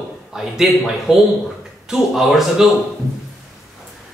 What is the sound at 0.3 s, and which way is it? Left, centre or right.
A woman's voice, centre.